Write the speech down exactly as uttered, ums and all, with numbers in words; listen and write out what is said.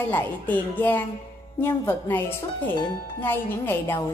Lậy Tiền Giang, nhân vật này xuất hiện ngay những ngày đầu.